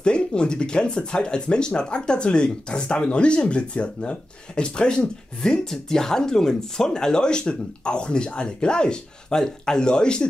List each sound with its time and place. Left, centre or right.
0.0 s speech: left